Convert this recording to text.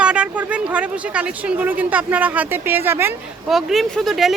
Order করবেন, ঘরে বসে কালেকশনগুলো কিন্তু আপনারা হাতে পেয়ে যাবেন। অগ্রিম শুধু।